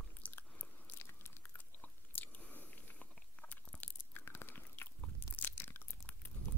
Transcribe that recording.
(no speech)